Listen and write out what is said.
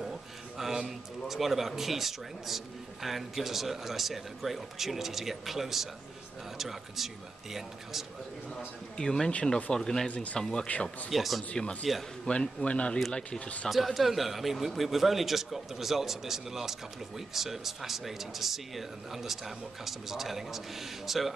It's one of our key strengths and gives us, as I said, a great opportunity to get closer to our consumer, the end customer. You mentioned of organizing some workshops for consumers. Yeah. When are you likely to start? I don't know. I mean, we've only just got the results of this in the last couple of weeks, so it was fascinating to see it and understand what customers are telling us. So.